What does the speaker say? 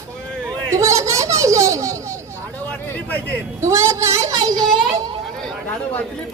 तुम्हाला काय पाहिजे? तुम्हाला काय पाहिजे?